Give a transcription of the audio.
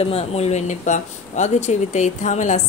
මුල් වෙන්න එපා. ඔයාගේ ජීවිතේ ඉතාම ලස්සන.